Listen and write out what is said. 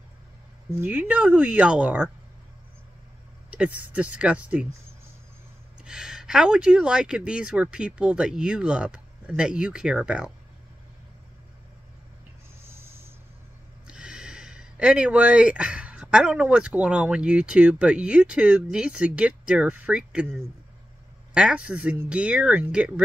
You know who y'all are. It's disgusting. How would you like if these were people that you love and that you care about? Anyway, I don't know what's going on with YouTube, but YouTube needs to get their freaking asses in gear and get rid